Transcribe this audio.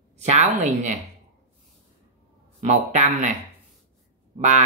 6.000 nè, 100 nè, 3.